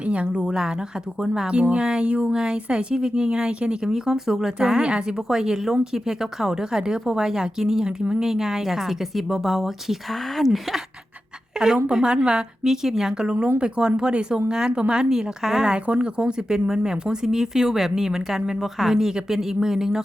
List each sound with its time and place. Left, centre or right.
0.0 s a woman's voice: right
1.7 s speech: right; by 4.5 s centre
4.6 s speech: right; by 10.8 s centre
11.6 s speech: centre
13.6 s speech: right